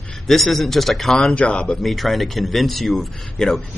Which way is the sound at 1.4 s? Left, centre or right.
Centre.